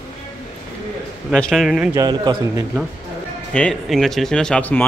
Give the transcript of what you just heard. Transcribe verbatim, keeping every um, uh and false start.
Western union, జాయ్ఆలుక్కాస్ ఉంది దీంట్లో. ఏ ఇంకా చిన్న చిన్న షాప్స్.